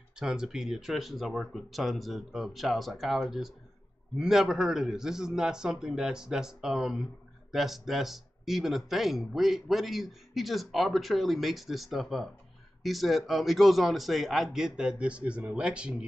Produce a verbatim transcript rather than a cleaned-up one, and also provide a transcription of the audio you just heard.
Tons of pediatricians. I work with tons of, of child psychologists. Never heard of this. This is not something that's that's um that's that's even a thing. Where where did he he just arbitrarily makes this stuff up? He said, um, it goes on to say, I get that this is an election year.